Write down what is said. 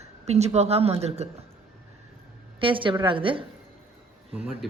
பிஞ்சு போகாமல் வந்திருக்கு. டேஸ்ட் எப்படி ஆகுது?